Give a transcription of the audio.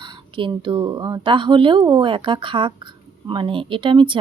কিন্তু তাহলেও ও একা খাক, মানে এটা আমি চাই।